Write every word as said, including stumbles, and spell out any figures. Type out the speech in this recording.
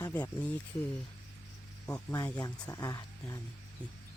ถ้าแบบนี้คือ ออกมาอย่างสะอาดนะนี่นี่